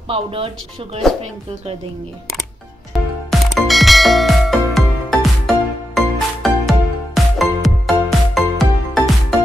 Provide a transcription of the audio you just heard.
Powdered sugar sprinkle कर देंगे।